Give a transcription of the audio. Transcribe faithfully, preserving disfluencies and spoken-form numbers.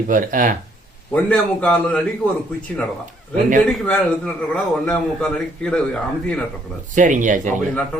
பாரு. ஆ. ஒன்னே முக்கால் அடிக்கு ஒரு குச்சி நடலாம். ரெண்டு அடிக்கு மேல இழுத்து நட்டக்கூடாது, ஒன்னே முக்கால் அடிக்கு கீழே அமுத்தி நட்டக்கூடாது. சரிங்க சரிங்க. அப்படி நட்டோம்னா.